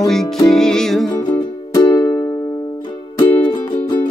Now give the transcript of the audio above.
We keep.